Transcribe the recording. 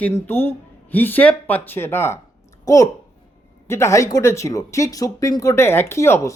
কিন্তু হিসেব পাচ্ছে না। কোর্ট যেটা হাইকোর্টে ছিল, ঠিক সুপ্রিম কোর্টে একই অবস্থা।